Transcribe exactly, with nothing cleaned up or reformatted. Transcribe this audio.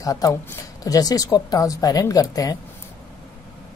दिखाता हूँ। तो जैसे इसको आप ट्रांसपेरेंट करते हैं।